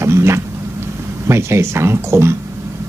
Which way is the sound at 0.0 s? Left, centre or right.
Right.